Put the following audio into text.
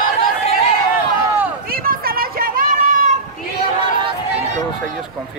¡Vivos se los llevaron! En todos ellos confío.